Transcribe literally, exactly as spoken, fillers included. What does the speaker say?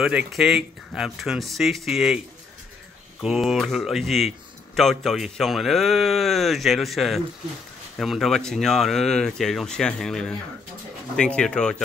Birthday cake, I'm turned sixty-eight. Cô gì cho cho gì xong rồi nữa, dễ lúc xe. Nhưng mình đâu bắt chỉ nhỏ nữa, chạy trong xe hàng này nữa. Thank you cho.